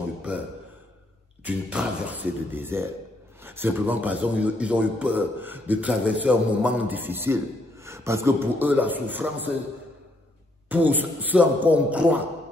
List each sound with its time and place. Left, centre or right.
0.3 s a sound: centre
1.4 s speech: centre
10.7 s speech: centre